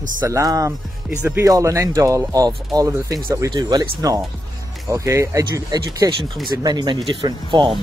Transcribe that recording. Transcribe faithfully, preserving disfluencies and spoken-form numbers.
Salam is the be-all and end-all of all of the things that we do. Well, it's not. Okay, Edu- education comes in many, many different forms.